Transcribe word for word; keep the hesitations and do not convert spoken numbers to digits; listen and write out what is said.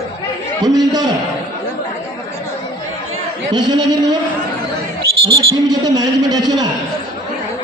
ಹಿಂದೆ ನಿಂತವ್ರ ಎಷ್ಟು ಜನ ಇದೀರಿ ನೀವು? ಅಲ್ಲ, ಟೀಮ್ ಜೊತೆ ಮ್ಯಾನೇಜ್ಮೆಂಟ್ ಎಷ್ಟು ಜನ?